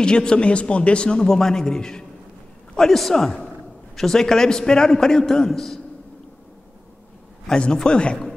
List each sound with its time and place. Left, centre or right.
0.0 s a man's voice: centre
7.5 s a man's voice: centre